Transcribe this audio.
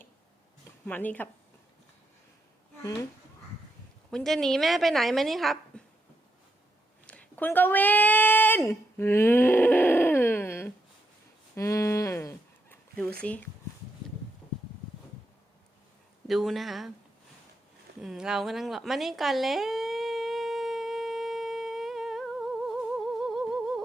มานี่ครับ หืม คุณจะหนีแม่ไปไหนมานี่ครับ คุณกวิน ดูสิ ดูนะคะ เราก็นั่งรอมานี่ก่อนเร็ว